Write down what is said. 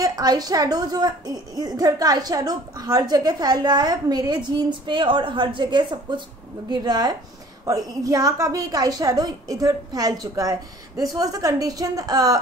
Eye shadow जो इधर का आई शेडो हर जगह फैल रहा है, मेरे जीन्स पे और हर जगह सब कुछ गिर रहा है, और यहाँ का भी एक आई शेडो इधर फैल चुका है। This was the condition.